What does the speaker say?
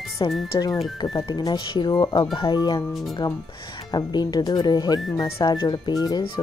சென்டரும் இருக்குது. பார்த்திங்கன்னா ஷிரோ அபயங்கம் அப்படின்றது ஒரு ஹெட் மசாஜோட பேர். ஸோ